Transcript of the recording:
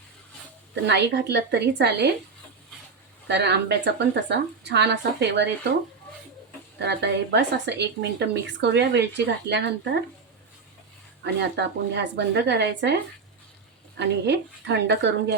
तर नाही घातलं तरी चालेल, कारण आंब्याचा पण तसा छान असा फ्लेवर येतो. तर आता हे बस असं 1 मिनटं मिक्स करूया वेलची घातल्यानंतर. आणि आता आपण गॅस बंद करायचा आहे आणि हे थंड करून घ्यायचं.